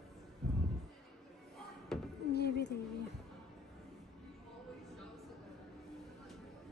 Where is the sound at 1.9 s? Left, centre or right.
Centre.